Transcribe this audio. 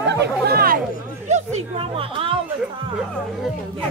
You see Grandma all the time.